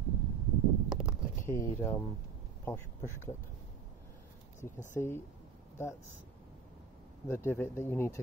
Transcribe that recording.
A keyed push clip. So you can see that's the divot that you need to